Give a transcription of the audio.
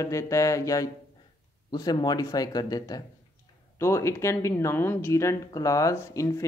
देता है या उसे मॉडिफाई कर देता है। तो it can be noun, gerund, clause,